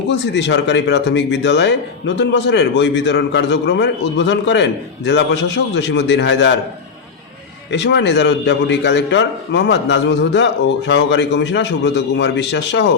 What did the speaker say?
মুকুল স্মৃতি সরকারি প্রাথমিক বিদ্যালয়ে নতুন বছরের বই বিতরণ কার্যক্রমের উদ্বোধন করেন জেলা প্রশাসক জসিমউদ্দিন হায়দার। এ সময় নেজারত ডেপুটি কালেক্টর মোহাম্মদ নাজমুল হুদা ও সহকারী কমিশনার সুব্রত কুমার বিশ্বাস সহ।